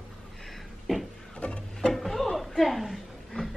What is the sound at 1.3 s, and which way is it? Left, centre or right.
Music, left.